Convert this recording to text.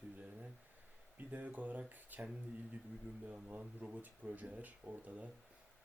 Üzerine. Bir de ek olarak kendi ilgi duyduğum bir alan olan robotik projeler ortada.